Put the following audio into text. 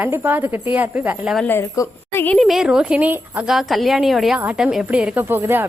கண்டிப்பா அதுக்கு டிஆர்பி வேற லெவல்ல இருக்கும். இனிமே ரோஹிணி அக்கா கல்யாணியோடைய ஆட்டம் எப்படி இருக்க போகுது?